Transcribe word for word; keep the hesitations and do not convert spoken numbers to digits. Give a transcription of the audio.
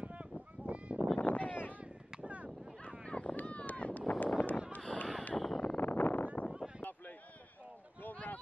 Lovely. Go on, Ralph.